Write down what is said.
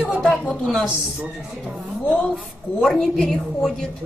И вот так вот у нас ствол в корни переходит.